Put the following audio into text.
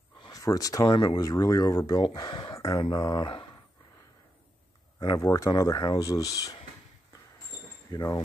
For its time, it was really overbuilt, and I've worked on other houses, you know.